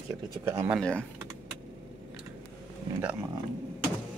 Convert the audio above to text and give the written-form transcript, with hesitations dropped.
Kiri juga aman ya. Ini tidak mau.